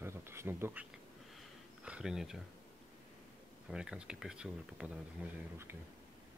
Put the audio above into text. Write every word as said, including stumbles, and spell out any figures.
Этот Snoop Dogg, что ли? Охренеть, а. Американские певцы уже попадают в музей русские.